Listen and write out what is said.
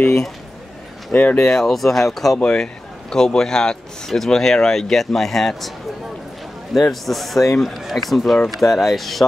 There they also have cowboy hats. It's well here I get my hat. There's the same exemplar of that I shot.